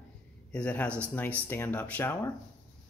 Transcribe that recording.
is it has this nice stand-up shower.